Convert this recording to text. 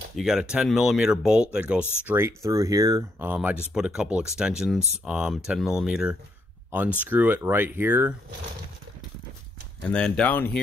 You got a 10 millimeter bolt that goes straight through here. I just put a couple extensions, 10 millimeter. Unscrew it right here. And then down here,